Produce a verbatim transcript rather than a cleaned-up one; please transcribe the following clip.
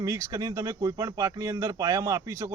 Mix કરીને તમે કોઈ પણ પાકની અંદર પાયામાં આપી શકો.